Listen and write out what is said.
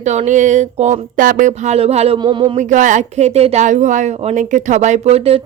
অনেক কম দামে ভালো ভালো মোমো বিক্রি হয় আর খেতে দারুণ হয়। অনেকে সবাই বলতে।